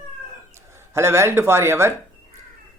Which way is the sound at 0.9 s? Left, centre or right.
Right.